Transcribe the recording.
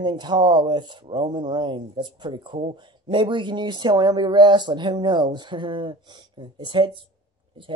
Tall with Roman Reigns. That's pretty cool. Maybe we can use him when be wrestling. Who knows? His head's